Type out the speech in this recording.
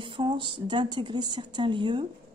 Défense d'intégrer certains lieux.